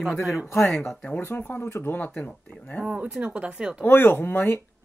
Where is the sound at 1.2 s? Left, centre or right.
Left.